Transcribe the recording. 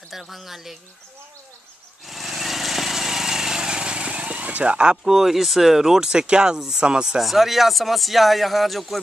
दरभंगा ले गए। अच्छा, आपको इस रोड से क्या समस्या है? सर, यह समस्या है यहाँ जो कोई।